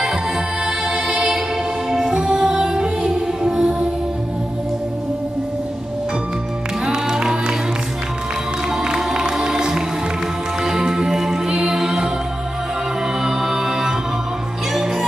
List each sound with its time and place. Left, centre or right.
0.7 s music: centre
6.9 s music: centre
8.8 s music: centre
13.2 s music: centre